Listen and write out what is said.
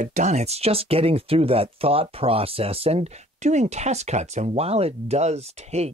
Done. It's just getting through that thought process and doing test cuts. And while it does take